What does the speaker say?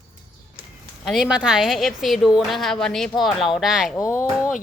อันนี้มาถ่ายให้ FC ดูนะคะ วันนี้พ่อเราได้ โอ้